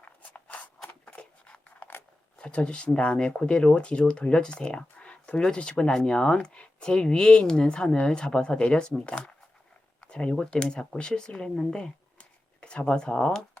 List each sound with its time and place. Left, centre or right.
0.0 s scissors: left
1.0 s a sound: centre
2.4 s speech: centre